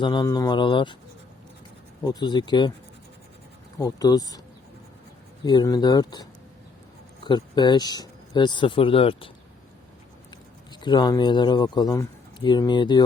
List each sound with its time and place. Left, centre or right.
0.0 s speech: centre
2.0 s speech: centre
3.8 s speech: centre
5.5 s speech: centre
7.3 s speech: centre
10.8 s speech: centre